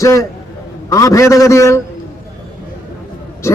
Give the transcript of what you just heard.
പക്ഷേ ആ ഭേദഗതികൾ.